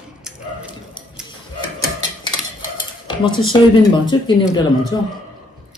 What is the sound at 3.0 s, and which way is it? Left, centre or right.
Speech, centre.